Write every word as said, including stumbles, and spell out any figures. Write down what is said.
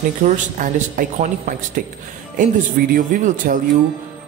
Sneakers and his iconic mic stick. In this video, we will tell you